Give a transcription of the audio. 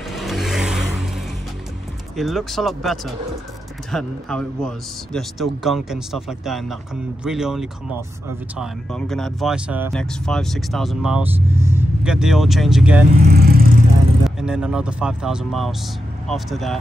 It looks a lot better than how it was. There's still gunk and stuff like that, and that can really only come off over time. I'm gonna advise her next 5,000-6,000 miles, get the oil change again, and then another 5,000 miles after that.